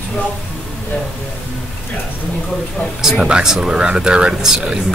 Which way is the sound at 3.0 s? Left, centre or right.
Centre.